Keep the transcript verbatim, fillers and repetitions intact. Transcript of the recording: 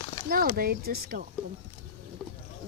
No, they just got them.